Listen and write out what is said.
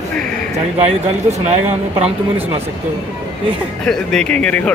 जाके गाली तो सुनाएगा हमें, पर हम तुम्हें नहीं सुना सकते हो। देखेंगे रिकॉर्ड।